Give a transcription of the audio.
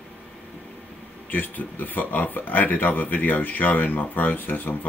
I've added other videos showing my process on